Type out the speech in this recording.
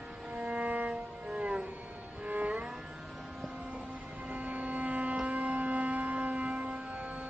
(no speech)